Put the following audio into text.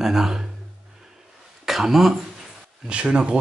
In einer Kammer. Ein schöner großer.